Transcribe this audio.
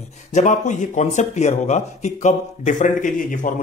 जब आपको ये कॉन्सेप्ट क्लियर होगा कि कब डिफरेंट के लिए ये फॉर्मूला।